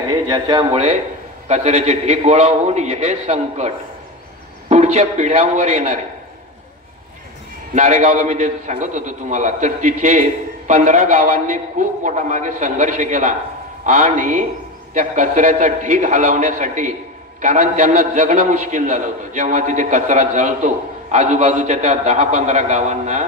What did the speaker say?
आहे, ज्याच्यामुळे कचऱ्याचे ढीग गोळा होऊन हे संकट पुढच्या पिढ्यांवर येणार आहे. नारेगावला मी ते सांगत होतो तुम्हाला, तर तिथे 15 गावांनी खूप मोठा मागे संघर्ष केला आणि त्या कचऱ्याचा ढीग हलवण्यासाठी, कारण त्यांना जगणं मुश्किल झालं होतं. जेव्हा तिथे कचरा जळतो, आजूबाजूच्या त्या 10-15 गावांना.